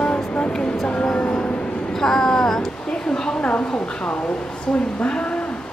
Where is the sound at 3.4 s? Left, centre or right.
Left.